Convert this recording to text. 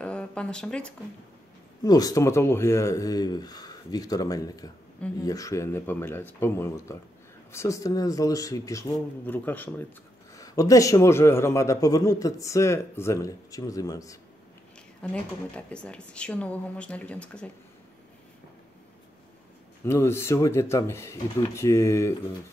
Пана Шамрицького? Ну, стоматологія Віктора Мельника, якщо я не помиляюсь, по-моєму, так. Все остальне залишило і пішло в руках Шамрицького. Одне, що може громада повернути, це землі. Чим ми займаємося? А на якому етапі зараз? Що нового можна людям сказати? Ну, сьогодні там ідуть.